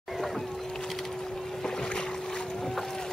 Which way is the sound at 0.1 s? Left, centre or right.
Centre.